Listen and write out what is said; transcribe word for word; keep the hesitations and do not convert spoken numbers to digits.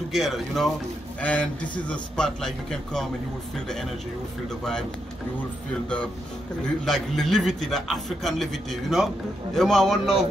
Together, you know. And this is a spot like you can come and you will feel the energy, you will feel the vibes, you will feel the like the levity, the African levity, you know. Yeah, man, one love.